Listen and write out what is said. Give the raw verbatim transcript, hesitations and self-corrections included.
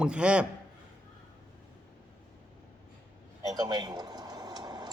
มันแคบ ก็ไม่รู้